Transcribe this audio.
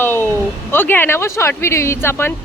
ओ घ्या ना व शॉर्ट व्हिडिओ पण.